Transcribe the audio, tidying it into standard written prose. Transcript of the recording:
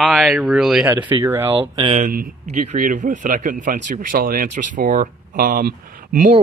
I really had to figure out and get creative with that I couldn't find super solid answers for. More